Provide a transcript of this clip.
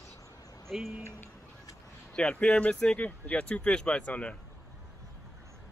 Hey. She got a pyramid sinker. She got two fish bites on there.